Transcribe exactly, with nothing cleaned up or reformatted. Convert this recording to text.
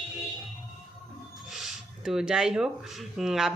তো যাই হোক।